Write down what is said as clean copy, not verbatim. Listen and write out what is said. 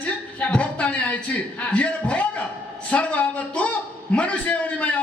भोगताणी आयची। हा। येर भोग सर्व अब तू मनुष्य योनी माई।